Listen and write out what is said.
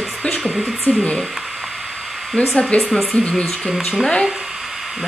Вспышка будет сильнее. Ну и, соответственно, с единички начинает.